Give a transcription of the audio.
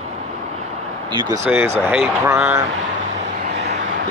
You could say it's a hate crime.